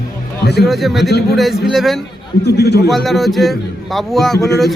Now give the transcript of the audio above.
এদিকে রয়েছে মেদিনীপুর SB 11, গোপালদা রয়েছে, বাবুয়া গোলে রয়েছে।